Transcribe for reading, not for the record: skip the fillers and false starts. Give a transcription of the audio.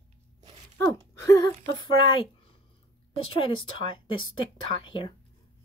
Oh, a fry. Let's try this tot, this stick tot here.